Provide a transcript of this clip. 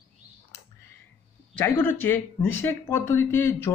Zygote হচ্ছে নিষেক পদ্ধতিতে।